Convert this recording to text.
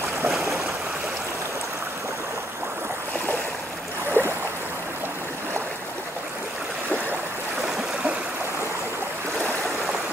(no speech)